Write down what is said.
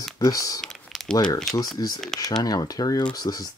This layer. So this is Shining Amaterios. This is